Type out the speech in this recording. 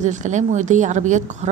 الكلام. ودي عربيات كهرباء.